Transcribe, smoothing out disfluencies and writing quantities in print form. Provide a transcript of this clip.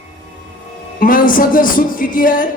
माणसाचं सुख किती आहे?